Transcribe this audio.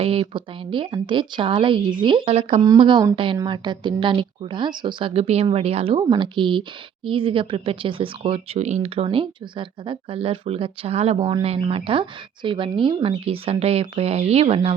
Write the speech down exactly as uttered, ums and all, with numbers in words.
అయిపోతాయండి. అంతే, చాలా ఈజీ, చాలా కమ్మగా ఉంటాయన్నమాట తినడానికి కూడా. సో సగ్గుబియ్యం వడియాలు మనకి ఈజీగా ప్రిపేర్ చేసేసుకోవచ్చు ఇంట్లోనే. చూసారు కదా, కలర్ఫుల్గా చాలా బాగున్నాయి అన్నమాట. సో ఇవన్నీ మనకి సన్ డ్రై అయిపోయాయి వన్ అవర్.